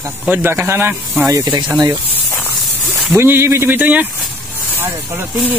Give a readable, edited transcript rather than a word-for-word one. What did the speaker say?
Oh, di belakang sana. Nah, ayo kita ke sana yuk. Bunyi pintu-pintunya. Ada, kalau tinggi.